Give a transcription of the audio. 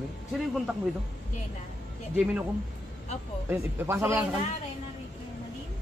Sino yung contact mo dito? Jenna. Jamie Nocum? Opo. Ayun, ipasa mo lang sa kanya. Rena, Rena, Rena Lynn?